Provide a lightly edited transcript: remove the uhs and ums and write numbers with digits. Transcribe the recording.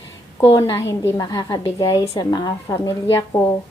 Ko na hindi makakabigay sa mga pamilya ko.